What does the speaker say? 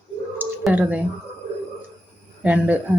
വേറെ രണ്ട്.